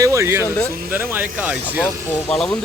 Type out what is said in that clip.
വഴിയാണ്, സുന്ദരമായ കാഴ്ച. വളവും.